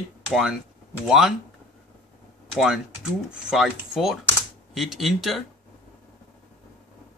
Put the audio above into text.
.1.254, hit enter.